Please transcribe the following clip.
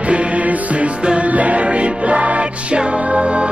This is the Larry Black Show.